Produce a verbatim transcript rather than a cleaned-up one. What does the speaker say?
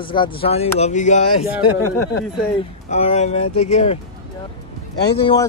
Scott Dashani, love you guys. Yeah, brother. Be safe. All right, man. Take care. Yeah. Anything you want to